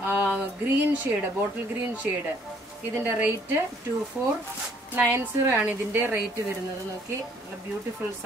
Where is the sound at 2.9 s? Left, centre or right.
Right.